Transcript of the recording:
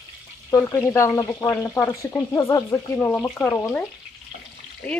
Только недавно, буквально пару секунд назад, закинула макароны. И